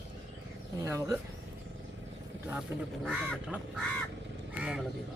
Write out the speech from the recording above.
ഇനി നമുക്ക് ട്രാപ്പിന്റെ പുറകോട്ട് കെട്ടണം. പിന്നെ വെള്ളത്തിൽ.